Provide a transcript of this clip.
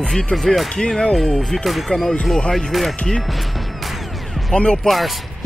O Vitor veio aqui, né? O Vitor do canal Slow Ride veio aqui. Ó meu parça.